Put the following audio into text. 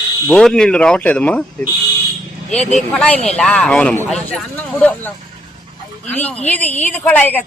Bore నీళ్లు రావట్లేదమ్మా. ఏది కుళాయి నీళ్ళ? అవునమ్మా. ఇప్పుడు ఇది కుళాయి కదా.